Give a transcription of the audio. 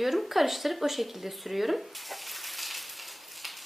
Karıştırıp o şekilde sürüyorum.